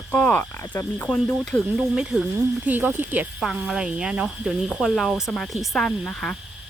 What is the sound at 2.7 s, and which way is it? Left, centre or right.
Speech, right.